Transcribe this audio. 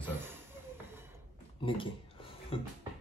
Nikki.